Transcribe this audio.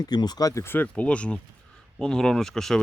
Мускатик, все як положено. Вон гроночка ще.